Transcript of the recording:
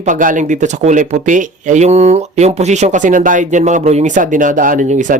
Pag galing dito sa kulay puti, eh, yung position kasi ng diode niyan mga bro, yung isa dinadaanan yung isa.